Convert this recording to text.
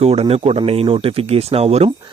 உடனுக்குடனே நோட்டிஃபிகேஷனாக வரும்.